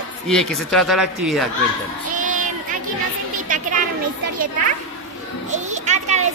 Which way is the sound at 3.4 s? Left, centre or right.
Right.